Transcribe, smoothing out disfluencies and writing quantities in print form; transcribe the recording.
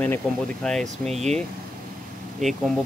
मैंने कॉम्बो दिखाया, इसमें ये एक कॉम्बो।